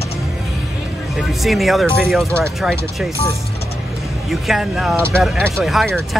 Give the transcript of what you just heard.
If you've seen the other videos where I've tried to chase this, you can actually hire 10.